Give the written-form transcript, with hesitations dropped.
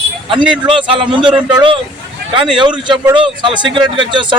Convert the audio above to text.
అన్నింటిలో చాలా ముందు ఉంటాడు, కానీ ఎవరికి చెప్పడు, చాలా సీక్రెట్గా చేస్తాడు.